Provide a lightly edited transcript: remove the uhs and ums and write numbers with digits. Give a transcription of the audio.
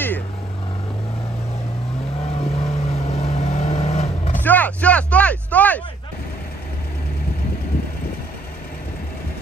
Все, все, стой, стой!